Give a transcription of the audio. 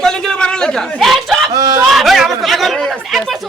কইলেন গেলে মারার লাগা। এই চুপ, চুপ। এই, আমার কথা কন। একবার।